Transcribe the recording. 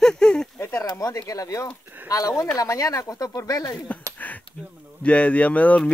Este Ramón de que la vio. A la 1 de la mañana acostó por verla. Ya de día me dormí.